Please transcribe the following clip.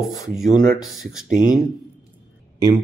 Of Unit 16.